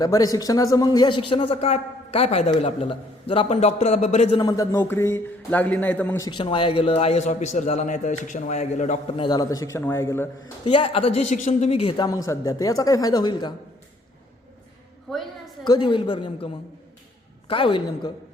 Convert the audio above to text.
बरे शिक्षणाचं मग या शिक्षणाचा काय काय फायदा होईल आपल्याला? जर आपण डॉक्टर, बरेच जण म्हणतात नोकरी लागली नाही तर मग शिक्षण वाया गेलं, IAS officer झाला नाही तर शिक्षण वाया गेलं, डॉक्टर नाही झाला तर शिक्षण वाया गेलं. तर या आता जे शिक्षण तुम्ही घेता मग सध्या, तर याचा काही फायदा होईल का? होईल ना सर. कधी होईल बरं नेमकं? मग काय होईल नेमकं?